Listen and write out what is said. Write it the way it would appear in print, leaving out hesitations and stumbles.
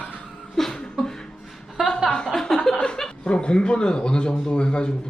그럼 공부는 어느 정도 해가지고?